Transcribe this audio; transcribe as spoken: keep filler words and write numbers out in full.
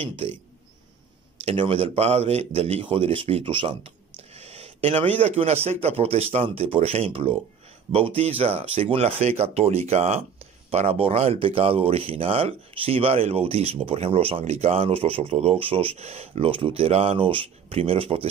En nombre del Padre, del Hijo, del Espíritu Santo. En la medida que una secta protestante, por ejemplo, bautiza según la fe católica para borrar el pecado original, sí vale el bautismo. Por ejemplo, los anglicanos, los ortodoxos, los luteranos, primeros protestantes.